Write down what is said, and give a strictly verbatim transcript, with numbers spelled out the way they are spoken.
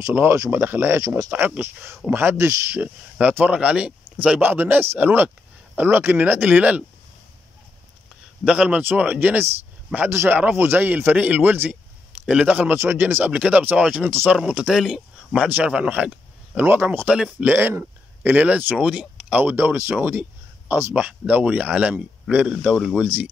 وصلهاش وما دخلهاش وما يستحقش ومحدش هيتفرج عليه، زي بعض الناس قالوا لك قالوا لك ان نادي الهلال دخل موسوعة جينيس محدش هيعرفه زي الفريق الويلزي اللي دخل موسوعة جينيس قبل كده ب سبعة وعشرين انتصار متتالي ومحدش يعرف عنه حاجة. الوضع مختلف لأن الهلال السعودي أو الدوري السعودي أصبح دوري عالمي غير الدوري الويلزي.